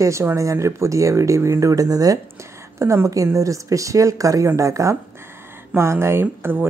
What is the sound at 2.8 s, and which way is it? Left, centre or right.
Speech, right.